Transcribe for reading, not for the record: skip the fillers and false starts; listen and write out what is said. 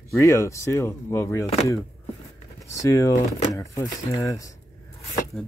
Rio, Seal. Well, Rio too. Seal and her footsteps. The